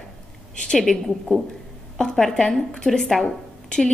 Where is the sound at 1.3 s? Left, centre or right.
Left.